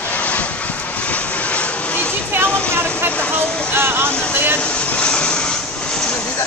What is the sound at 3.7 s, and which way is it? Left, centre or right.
Speech, right.